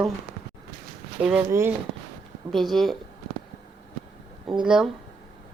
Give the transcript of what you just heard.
এভাবে ভেজে নিলাম।